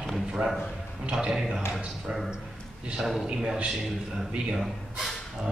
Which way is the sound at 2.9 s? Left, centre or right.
Centre.